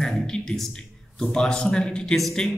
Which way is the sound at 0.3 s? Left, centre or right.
Centre.